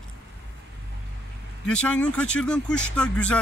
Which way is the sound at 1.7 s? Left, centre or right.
Centre.